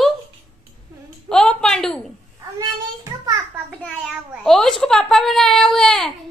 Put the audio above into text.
ओ पांडु, मैंने इसको पापा बनाया हुआ है। ओ इसको पापा बनाया हुआ है।